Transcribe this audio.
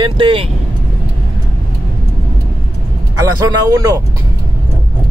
Gente, a la zona 1.